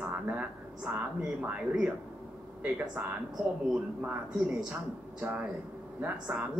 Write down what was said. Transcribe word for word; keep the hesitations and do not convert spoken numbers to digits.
ศาลนะฮะศาลมีหมายเรียก เอกสารข้อมูลมาที่เนชั่น ใช่ นะศาล